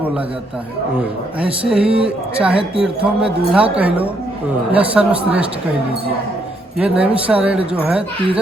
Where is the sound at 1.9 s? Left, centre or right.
Centre.